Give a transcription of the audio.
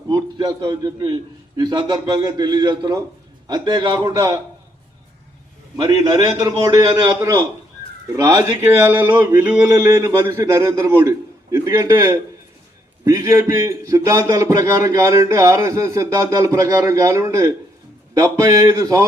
పూర్తి చేస్తామని చెప్పి ఈ సందర్భంగా తెలియజేస్తున్నాం. అంతేకాకుండా మరి నరేంద్ర మోడీ అనే అతను రాజకీయాలలో విలువలు లేని మనిషి నరేంద్ర మోడీ. ఎందుకంటే బీజేపీ సిద్ధాంతాల ప్రకారం కానివ్వండి, ఆర్ఎస్ఎస్ సిద్ధాంతాల ప్రకారం కానివ్వండి, 75 సంవత్సరాలు.